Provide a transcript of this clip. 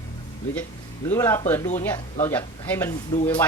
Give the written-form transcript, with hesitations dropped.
หรือเวลาเปิดดูเนี้ยเราอยากให้มันดูไว